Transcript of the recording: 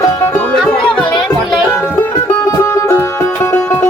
আপনিও বলেন দুই লাইন।